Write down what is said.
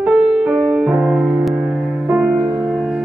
(no speech)